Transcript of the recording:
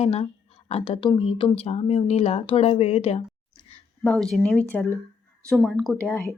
ना? आता तुम्ही तुमच्या मेव्हणीला थोडा वेळ द्या. भाऊजींनी विचारलं, सुमन कुठे आहे?